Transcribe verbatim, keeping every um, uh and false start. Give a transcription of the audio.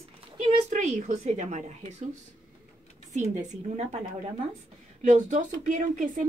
Y nuestro hijo se llamará Jesús. Sin decir una palabra más, los dos supieron que ese